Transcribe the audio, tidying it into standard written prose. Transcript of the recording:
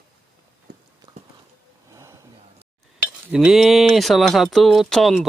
Ini salah satu contoh.